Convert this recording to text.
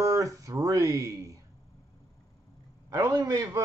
3. I don't think they've